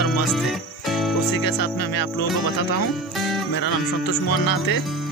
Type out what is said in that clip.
मस्त है। उसी के साथ में मैं आप लोगों को बताता हूँ, मेरा नाम संतोष मोहन नाथ है।